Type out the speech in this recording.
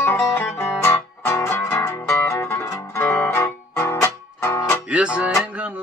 Yes, I ain't gonna.